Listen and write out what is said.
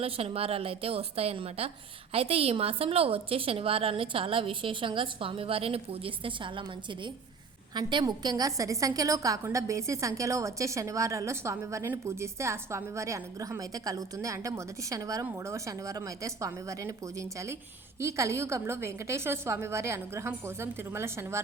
శనివారాలు అయితే వస్తాయన్నమాట. అయితే ఈ మాసంలో వచ్చే శనివారాలను చాలా విశేషంగా స్వామివారిని పూజిస్తే చాలా మంచిది. అంటే ముఖ్యంగా సరి సంఖ్యలో కాకుండా బేసి సంఖ్యలో వచ్చే శనివారాల్లో స్వామివారిని పూజిస్తే ఆ స్వామివారి అనుగ్రహం అయితే కలుగుతుంది. అంటే మొదటి శనివారం, మూడవ శనివారం అయితే స్వామివారిని పూజించాలి. ఈ కలియుగంలో వెంకటేశ్వర స్వామివారి అనుగ్రహం కోసం తిరుమల శనివారం.